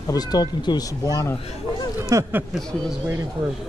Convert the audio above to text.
I was talking to Cebuana. She was waiting for